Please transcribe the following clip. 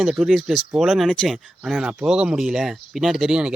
இந்த tourist place போகலான்னு நினச்சேன், ஆனால் நான் போக முடியல. பின்னாடி தெரியும்.